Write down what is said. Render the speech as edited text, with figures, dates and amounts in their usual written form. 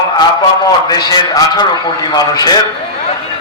আপামর দেশের 18 কোটি মানুষের।